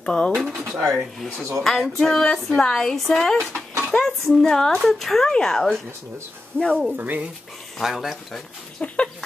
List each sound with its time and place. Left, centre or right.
0.0 s speech: centre
0.3 s speech: centre
6.5 s speech: right
7.8 s speech: centre
8.8 s speech: centre